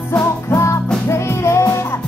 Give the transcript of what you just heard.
So complicated.